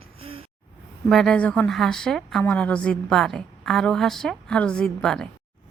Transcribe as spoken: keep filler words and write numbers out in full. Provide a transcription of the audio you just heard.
বেড়ায় যখন হাসে আমার আরও জিদ বাড়ে, আরও হাসে আরও জিদ বাড়ে।